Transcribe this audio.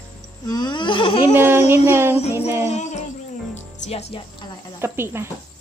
นิดนึงนิดนึงนิดนึง สุดยอดสุดยอดอร่อยอร่อย กะปิมา